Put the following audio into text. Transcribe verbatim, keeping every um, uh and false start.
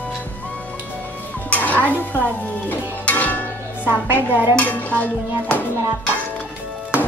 Kita aduk lagi sampai garam dan kaldunya tadi merata.